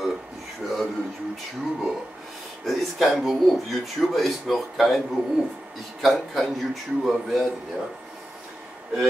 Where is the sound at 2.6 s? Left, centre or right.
Centre.